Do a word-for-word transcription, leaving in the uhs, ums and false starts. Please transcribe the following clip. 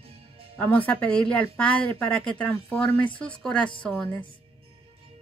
Vamos a pedirle al Padre para que transforme sus corazones.